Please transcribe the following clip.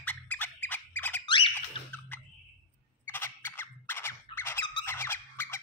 (no speech)